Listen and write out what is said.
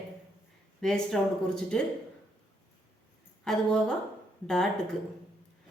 Waste round குறிச்சிட்டு அது போக டாட்டுக்கு.